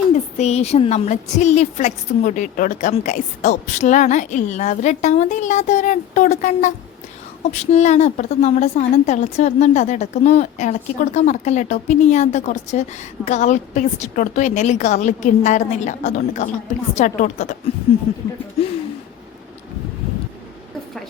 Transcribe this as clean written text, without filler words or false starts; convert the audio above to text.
അതിന്റെ ശേഷം നമ്മൾ ചില്ലി ഫ്ലെക്സും കൂടി ഇട്ട് കൊടുക്കാം ഗൈസ്. ഓപ്ഷണലാണ്, എല്ലാവരും ഇട്ടാൽ മതി, ഇല്ലാത്തവരും ഇട്ട് കൊടുക്കണ്ട, ഓപ്ഷണലാണ്. അപ്പുറത്ത് നമ്മുടെ സാധനം തിളച്ച് വരുന്നുണ്ട്, അത് ഇടയ്ക്കൊന്ന് ഇളക്കി കൊടുക്കാൻ മറക്കല്ല കേട്ടോ. പിന്നെ ഞാൻ അത് കുറച്ച് ഗാർലിക് പേസ്റ്റ് ഇട്ട് കൊടുത്തു. എന്റെ കയ്യിൽ ഗാർലിക് ഉണ്ടായിരുന്നില്ല, അതുകൊണ്ട് ഗാർലിക് പേസ്റ്റ് ഇട്ട് കൊടുത്തത്. ഫ്രഷ്.